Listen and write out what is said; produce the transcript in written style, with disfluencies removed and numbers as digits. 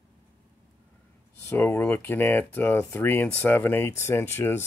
So we're looking at 3 7/8 inches.